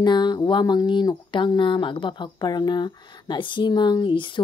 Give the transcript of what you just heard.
Uamangni nokdangna, ma·gipa pagiparangna na·simang Isol.